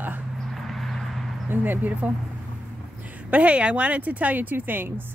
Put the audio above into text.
Isn't that beautiful? But hey, I wanted to tell you two things.